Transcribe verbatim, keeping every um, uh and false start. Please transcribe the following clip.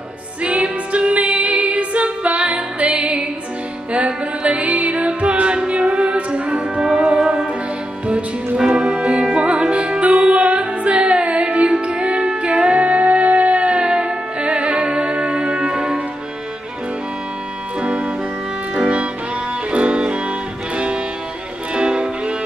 It seems to me some fine things have been laid upon your table, but you only want the ones that you can get.